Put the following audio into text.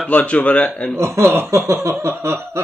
Bludge over it and.